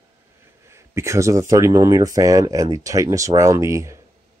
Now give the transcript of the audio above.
Because of the 30 millimeter fan and the tightness around the